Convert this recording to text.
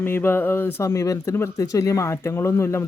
സമീപനത്തിന് പ്രത്യേകിച്ച് വലിയ മാറ്റങ്ങളൊന്നുമില്ല.